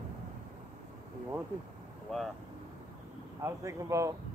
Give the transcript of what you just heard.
You want to? Wow. I was thinking about.